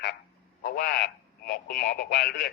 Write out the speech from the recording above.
ครับ เพราะว่าคุณหมอบอกว่าเลือด